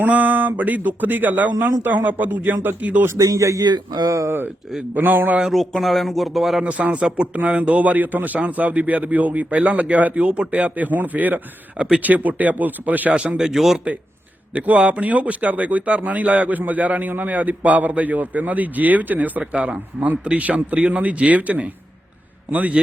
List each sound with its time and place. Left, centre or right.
0.0 s speech: right
3.3 s speech: right
4.9 s speech: right
5.4 s speech: centre
6.7 s speech: right
13.1 s speech: right
13.4 s a man's voice: centre
13.7 s speech: right